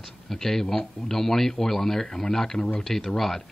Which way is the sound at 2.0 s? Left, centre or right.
Left.